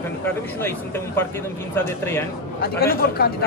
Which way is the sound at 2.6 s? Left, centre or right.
Left.